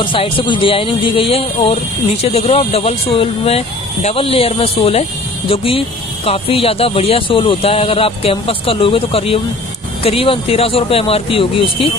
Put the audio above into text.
और साइड से कुछ डिजाइनिंग दी गई है। और नीचे देख रहे हो आप डबल सोल में, डबल लेयर में सोल है, जो कि काफ़ी ज़्यादा बढ़िया सोल होता है। अगर आप कैंपस का लोगे तो करीबन 1300 रुपये MRP होगी उसकी।